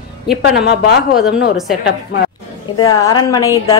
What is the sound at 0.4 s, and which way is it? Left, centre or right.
Speech, left.